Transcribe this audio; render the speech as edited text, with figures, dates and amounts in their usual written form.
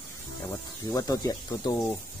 แต่ว่าถือว่าตัวเตี้ยตัวโต